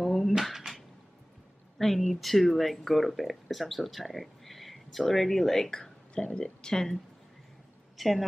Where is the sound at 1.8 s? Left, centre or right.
Centre.